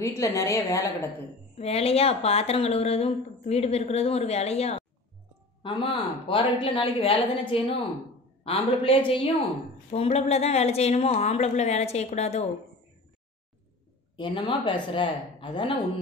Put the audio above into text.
வீட்டில் நிறைய வேலை கிடக்கு. வேலையா? பாத்திரம் கழுவுறதும் வீடு பெருக்கிறதும் ஒரு வேலையா? ஆமாம், போகிற வீட்டில் நாளைக்கு வேலை தானே செய்யணும். ஆம்பளை பிள்ளையா செய்யும்? பொம்பளை பிள்ளை தான் வேலை செய்யணுமோ? ஆம்பளை பிள்ளை வேலை செய்யக்கூடாதோ? என்னம்மா பேசுகிற? அதானே உண்மை.